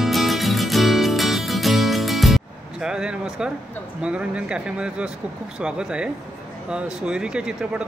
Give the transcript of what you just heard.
छायाताई नमस्कार. मनोरंजन कॅफेमध्ये तुझं खूप खूप स्वागत आहे. सोयरीके चित्रपटात.